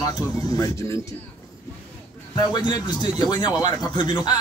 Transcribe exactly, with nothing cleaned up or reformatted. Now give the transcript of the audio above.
Ato agu. Ma gyimi nti. Na wanyina du stage a wanya waware papa bi no.